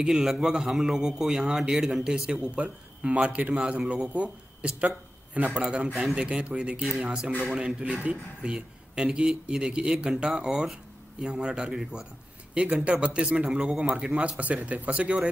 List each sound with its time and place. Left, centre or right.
0.0 s a man's voice: centre
2.3 s a man's voice: right
12.5 s a man's voice: right